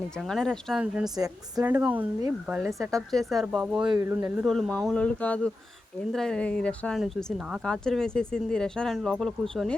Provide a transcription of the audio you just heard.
నిజంగానే restaurant friends excellent గా ఉంది. భలే సెటప్ చేశారు బాబోయ్. వీళ్ళు నెల్లూరు మామూలు కాదు. ఏంద్రా ఈ రెస్టారెంట్ చూసి నాకు ఆశ్చర్యం వేసేసింది. రెస్టారెంట్ లోపల కూర్చొని.